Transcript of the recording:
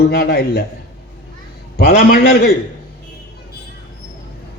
நாடா இல்லை, பல மன்னர்கள்.